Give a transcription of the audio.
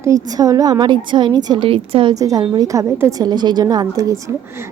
তো ইচ্ছা হলো, আমার ইচ্ছা হয়নি, ছেলের ইচ্ছা হয়েছে ঝালমুড়ি খাবে, তো ছেলে সেই জন্য আনতে গেছিলো।